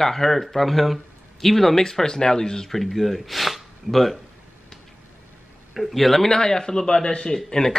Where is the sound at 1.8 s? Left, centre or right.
Left.